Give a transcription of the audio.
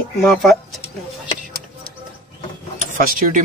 మా first YouTube.